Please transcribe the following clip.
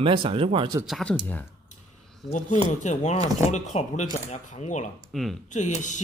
买30块，这咋挣钱？我朋友在网上找的靠谱的专家看过了，这些。